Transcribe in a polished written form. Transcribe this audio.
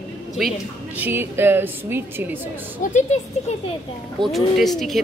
With sweet chilli sauce. প্রচুর tasty খেতে এটা। প্রচুর টেস্টি খেতে।